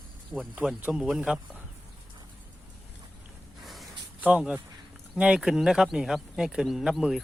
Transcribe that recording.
อ้วนท้วนสมบูรณ์ครับ ท้องก็ ใหญ่ขึ้นนะครับนี่ครับใหญ่ขึ้นนับมือ